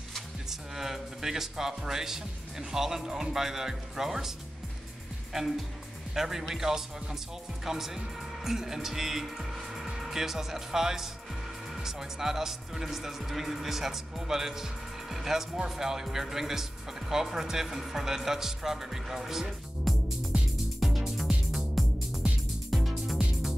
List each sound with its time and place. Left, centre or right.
0.5 s speech: centre
6.1 s speech: centre
20.8 s music: centre